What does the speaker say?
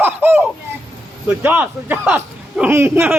สุดยอด สุดยอด